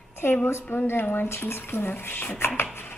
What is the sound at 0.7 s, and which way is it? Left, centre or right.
Speech, left.